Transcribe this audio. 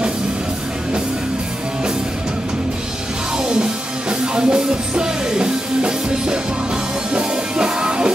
All I wanna say is that my heart falls down.